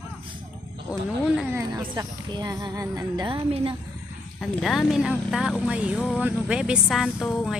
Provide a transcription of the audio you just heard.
Puno na ng sakyan. Ang dami ng tao ngayon. Huwebes Santo ngayon.